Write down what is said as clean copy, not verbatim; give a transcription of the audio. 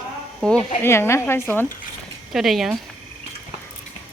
โอ้ยอย่างนะไฟสอนเจ้าได้หยัง